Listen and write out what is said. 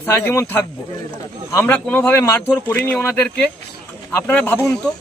সারা জীবন থাকবো। আমরা কোনোভাবে মারধর করিনি ওনাদেরকে। আপনারা ভাবুন তো।